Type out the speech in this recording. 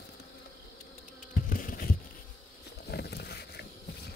(no speech)